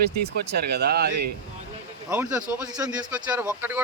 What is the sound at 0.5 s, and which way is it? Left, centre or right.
Speech, right.